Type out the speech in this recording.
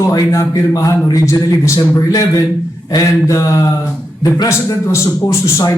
Ay napirmahan originally December 11 and the President was supposed to sign.